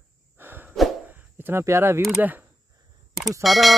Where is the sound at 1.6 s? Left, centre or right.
Right.